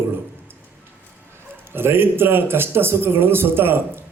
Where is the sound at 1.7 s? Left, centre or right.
Right.